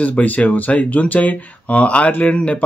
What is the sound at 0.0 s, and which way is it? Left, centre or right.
Speech, left.